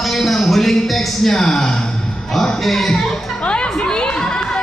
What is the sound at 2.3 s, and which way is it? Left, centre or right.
Speech, centre.